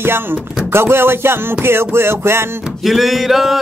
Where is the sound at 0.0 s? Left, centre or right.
Right.